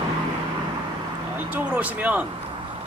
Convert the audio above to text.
이쪽으로 오시면